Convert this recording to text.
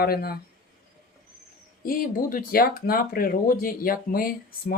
І будуть як на природі, як ми смажимо.